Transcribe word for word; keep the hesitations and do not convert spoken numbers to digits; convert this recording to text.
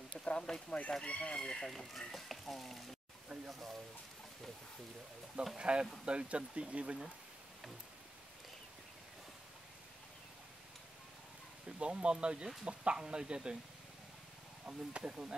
ទៅក្រោមដីថ្មីតែវាហាងវាទៅមាន អូ ដល់ខែទៅចិនទីគេវិញពីបងមកនៅចេះបោះតង់នៅចេះទៅអត់មានផ្ទះខ្លួនឯង។